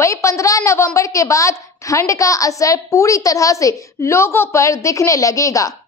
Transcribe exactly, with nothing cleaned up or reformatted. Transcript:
वहीं पंद्रह नवंबर के बाद ठंड का असर पूरी तरह से लोगों पर दिखने लगेगा।